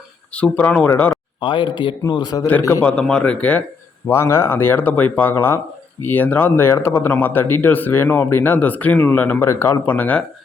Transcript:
சூப்பரான ஒரு இடம். 1800 சதுர தெற்க பார்த்த மாதிரி இருக்குது. வாங்க அந்த இடத்த போய் பார்க்கலாம். எதனாவது இந்த இடத்த பற்றின மற்ற டீட்டெயில்ஸ் வேணும் அப்படின்னா அந்த ஸ்க்ரீனில் உள்ள நம்பருக்கு கால் பண்ணுங்கள்.